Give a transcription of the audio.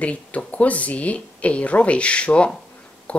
Dritto così e il rovescio.